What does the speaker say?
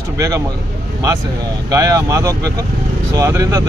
ಬೇಗ ಗಾಯ ಮಾದೋಗ್ಬೇಕು. ಸೊ ಅದರಿಂದ.